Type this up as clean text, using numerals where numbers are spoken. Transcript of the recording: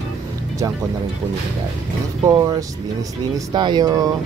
Diyan ko na rin po nilagay. And of course, linis-linis tayo.